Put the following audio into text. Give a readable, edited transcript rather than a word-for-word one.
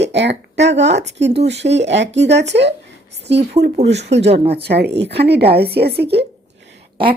একটা গাছ কিন্তু সেই একই গাছে স্ত্রী ফুল পুরুষ ফুল জন্মাচ্ছে। আর এখানে ডায়োসিয়াসে কি?